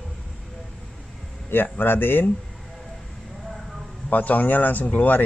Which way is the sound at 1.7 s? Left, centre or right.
Left.